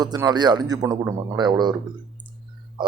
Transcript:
அழிஞ்சு போன குடும்பங்கள்லாம் எவ்வளோ இருக்குது.